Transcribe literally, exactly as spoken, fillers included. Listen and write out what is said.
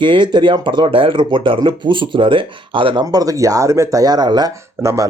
தெரியாமல் படத்தோட டைரக்டர் போட்டாருன்னு பூ சுத்தினாரு. அதை நம்புறதுக்கு யாருமே தயாராக இல்லை. நம்ம.